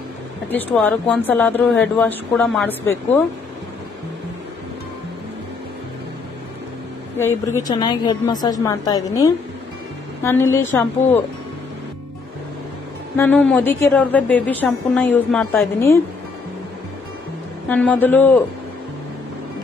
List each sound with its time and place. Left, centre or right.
0.5 s a woman's voice: centre
7.2 s a woman's voice: centre
13.1 s a woman's voice: centre
17.6 s a woman's voice: centre